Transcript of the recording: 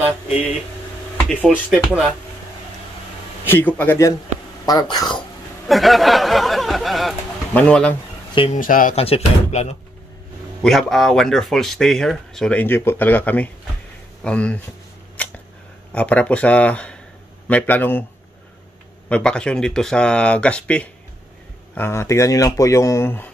I full step mo na. Higop agad yan. Parang manual lang. Same sa concept sa aeroplano. We have a wonderful stay here. So na-enjoy po talaga kami. Para po sa may planong magbakasyon dito sa Gaspi, tignan nyo lang po yung